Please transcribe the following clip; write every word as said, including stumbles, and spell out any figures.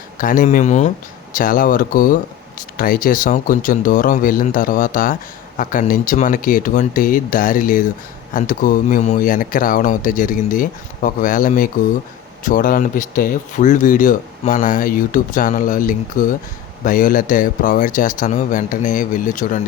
కానీ మేము చాలా వరకు ట్రై చేసాం. కొంచెం దూరం వెళ్ళిన తర్వాత అక్కడి నుంచి మనకి ఎటువంటి దారి లేదు. అందుకు మేము వెనక్కి రావడం అయితే జరిగింది. ఒకవేళ మీకు చూడాలనిపిస్తే ఫుల్ వీడియో మన YouTube channel link బయోలో అయితే ప్రొవైడ్ చేస్తాను, వెంటనే వెళ్ళి చూడండి.